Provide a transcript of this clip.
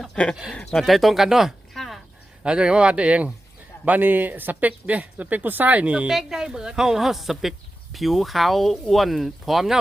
ใจตรงกันเนาะ ค่ะ อาจจะมาวัดเองบ้านนี้สเปคเด้สเปคผู้ชายนี่ สเปคได้เบิร์ด เฮาสเปคผิวขาวอ้วนผอมยาว